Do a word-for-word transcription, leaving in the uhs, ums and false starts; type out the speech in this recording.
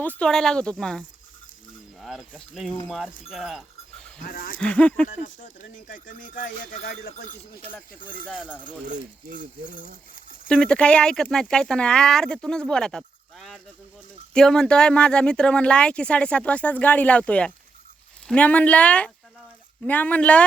ऊस तोडायला लागत होत मला. अरे कसलं येऊ मारती का? अरे आठ वाजता तोडायला लागतात. रनिंग काय कमी काय? एका गाडीला पंचवीस मिनिटं लागतात वरी जायला रोड. ते बी खरं हो. तुम्ही तर काही ऐकत नाहीत, काय तर नाही, अर्ध्यातूनच बोलतात. काय अर्ध्यातून बोललो? ते म्हणतोय, माझा मित्र म्हणलाय की साडेसात वाजताच गाडी लावतोय. म्या म्हणलं म्या म्हणलं.